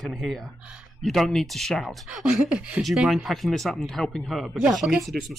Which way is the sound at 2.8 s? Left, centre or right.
Centre.